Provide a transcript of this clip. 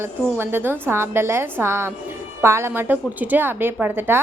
வந்ததும் சாப்பிடலை, பாலை மட்டும் குடிச்சிட்டு அப்படியே படுத்துட்டா.